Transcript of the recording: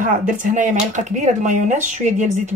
درت هنايا معلقه كبيرة د المايونيز، شوية ديال زيت.